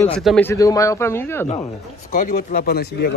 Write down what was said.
Você também se deu o maior pra mim, viado. Não, escolhe outro lá pra nós subir agora.